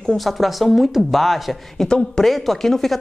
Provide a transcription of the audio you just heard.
Com saturação muito baixa. Então preto aqui não fica